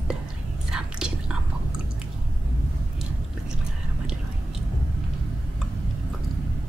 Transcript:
Dari Samjin Amok. Bismillahirrahmanirrahim.